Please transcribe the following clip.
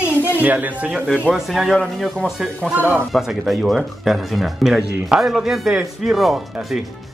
Mira, le puedo enseñar yo a los niños cómo se lava. Pasa que te ayudo, ¿eh? Ya, así, mira. Mira allí. ¡Abre los dientes, firro! Así.